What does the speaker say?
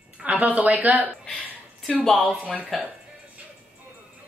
I'm supposed to wake up. 2 balls, 1 cup.